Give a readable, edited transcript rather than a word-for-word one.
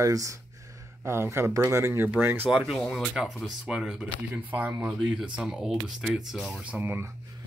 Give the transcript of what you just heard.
Guys, kind of burn that in your brain. So a lot of people only look out for the sweaters, but if you can find one of these at some old estate sale where someone